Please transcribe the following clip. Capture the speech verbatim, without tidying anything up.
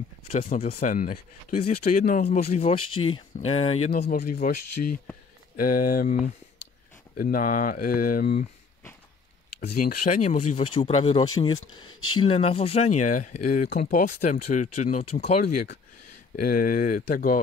wczesnowiosennych. Tu jest jeszcze jedną z możliwości, jedną z możliwości na zwiększenie możliwości uprawy roślin jest silne nawożenie kompostem czy, czy no czymkolwiek tego.